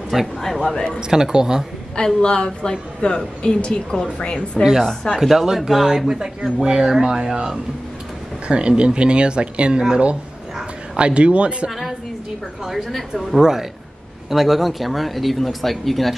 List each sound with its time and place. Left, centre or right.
0.1 s speech: centre
2.0 s a woman's voice: centre
5.1 s speech: centre; by 11.7 s right
12.6 s speech: centre